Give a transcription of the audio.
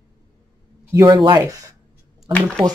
Your life. I'm going to pull